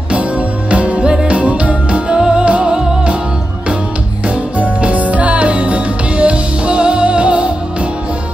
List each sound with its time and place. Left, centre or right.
0.4 s music: right
2.1 s music: right
2.4 s music: right
4.6 s music: right